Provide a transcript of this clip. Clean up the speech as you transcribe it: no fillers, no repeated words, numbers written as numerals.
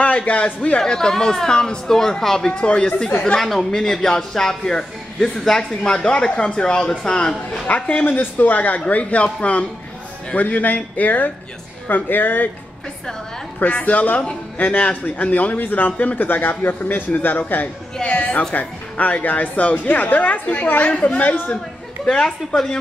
All right, guys, we are at the most common store called Victoria's Secret, and I know many of y'all shop here. This is actually, my daughter comes here all the time. I came in this store, I got great help from, what is your name? Eric? Yes. From Eric. Priscilla. Priscilla and Ashley. And the only reason I'm filming because I got your permission. Is that okay? Yes. Okay. All right, guys. So, yeah, they're asking for our information. They're asking for the